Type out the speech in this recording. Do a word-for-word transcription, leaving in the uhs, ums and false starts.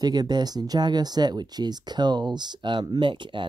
Figure-based Ninjago set, which is Cole's um, mech and